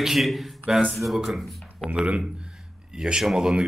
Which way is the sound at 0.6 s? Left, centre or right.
Centre.